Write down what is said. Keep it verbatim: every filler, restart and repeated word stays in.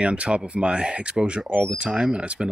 On top of my exposure all the time, and I spend